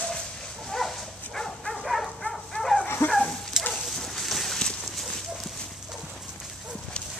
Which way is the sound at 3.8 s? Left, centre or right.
Centre.